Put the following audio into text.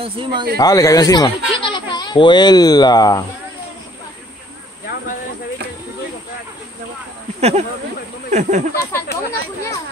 Ah, le cayó encima. Juela. La salvó una cuñada.